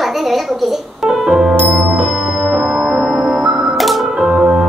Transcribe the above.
같은데 왜 자꾸 웃기지?